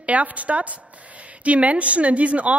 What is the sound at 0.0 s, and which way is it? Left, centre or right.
A woman's voice, right.